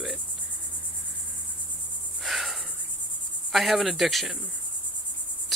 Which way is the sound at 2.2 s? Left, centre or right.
Centre.